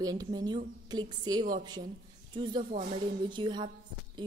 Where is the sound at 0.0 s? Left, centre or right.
Centre.